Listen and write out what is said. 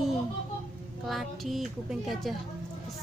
Keladi kuping gajah.